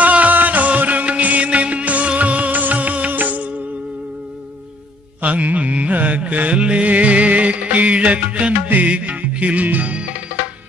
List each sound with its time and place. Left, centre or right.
0.0 s music: right
5.2 s music: right